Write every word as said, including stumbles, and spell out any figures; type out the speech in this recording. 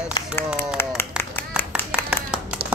Eso.